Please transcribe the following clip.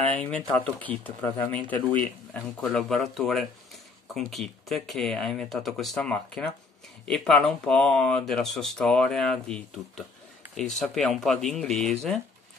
Ha inventato KITT, praticamente lui è un collaboratore con KITT che ha inventato questa macchina e parla un po' della sua storia, di tutto. E sapeva un po' di inglese.